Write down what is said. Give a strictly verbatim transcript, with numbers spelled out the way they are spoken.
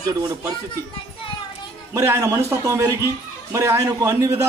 పరిస్థితి. మరి ఆయన మనస్తత్వం ఎరిగి మరి ఆయనకు అన్ని విధాలు.